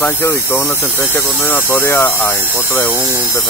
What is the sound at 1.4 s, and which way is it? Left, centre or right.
Speech, left.